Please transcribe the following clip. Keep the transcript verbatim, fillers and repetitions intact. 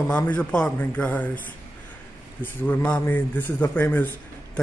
Mommy's apartment, guys. This is where mommy, this is the famous.